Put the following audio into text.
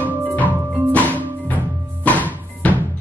(no speech)